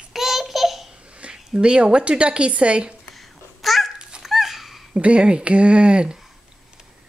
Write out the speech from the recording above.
Leo, what do duckies say? Very good.